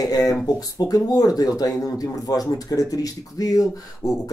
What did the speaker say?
É um pouco spoken word, ele tem um timbre de voz muito característico dele, o